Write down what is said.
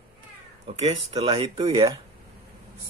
Oke, setelah itu ya.